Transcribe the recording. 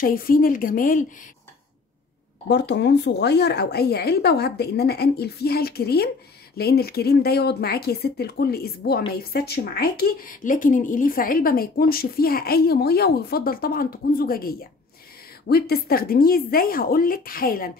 شايفين الجمال؟ برطمان صغير أو اي علبة، وهبدا ان أنا انقل فيها الكريم، لأن الكريم ده يقعد معاكي يا ست الكل أسبوع ما يفسدش معاكي، لكن انقليه في علبة ما يكونش فيها اي مية، ويفضل طبعا تكون زجاجيه. وبتستخدميه إزاي هقولك حالا.